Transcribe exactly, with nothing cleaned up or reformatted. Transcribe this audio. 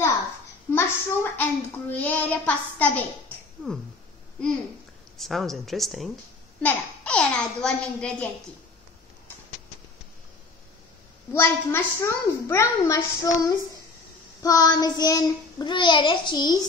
Love mushroom and Gruyere pasta bake. Hmm. Mm. Sounds interesting. Mela, ejja ngħaddu għall-ingredienti. White mushrooms, brown mushrooms, parmesan, Gruyere cheese.